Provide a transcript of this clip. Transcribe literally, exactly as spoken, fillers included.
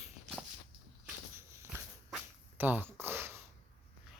Так.